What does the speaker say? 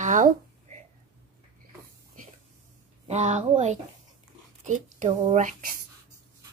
Now I take the Rex.